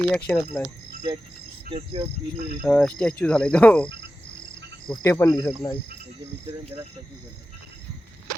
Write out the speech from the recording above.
रिॲक्शनच नाही. Statue of unity. Statue झालाय तो, ते पण दिसत नाही. त्याच्या मित्रांनी त्याला स्टॅच्यू केला.